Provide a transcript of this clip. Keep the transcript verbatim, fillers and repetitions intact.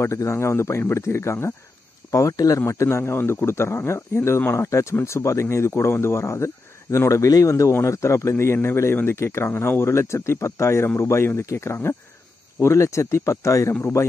பாட்டுக்கு தாங்க வந்து பயன்படுத்தியிருக்காங்க. பவர் டில்லர் மட்டும்தாங்க வந்து கொடுத்துட்றாங்க. எந்த விதமான அட்டாச்மெண்ட்ஸும் பார்த்தீங்கன்னா இது கூட வந்து வராது. இதனோட விலை வந்து ஓனர் தரப்புலேருந்து என்ன விலை வந்து கேட்குறாங்கன்னா ஒரு லட்சத்தி பத்தாயிரம் ரூபாய் வந்து கேட்குறாங்க. ஒரு லட்சத்தி பத்தாயிரம் ரூபாய்.